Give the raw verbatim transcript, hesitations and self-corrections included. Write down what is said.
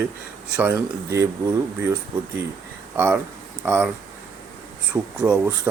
স্বয়ং দেবগুরু বৃহস্পতি। আর আর শুক্র অবস্থা।